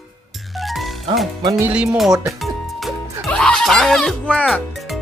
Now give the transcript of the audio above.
เอ้ามันมีรีโมท ป้าก็นึกว่า